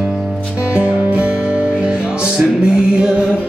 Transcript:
Send me up.